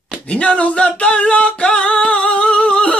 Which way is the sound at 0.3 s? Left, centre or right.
Left.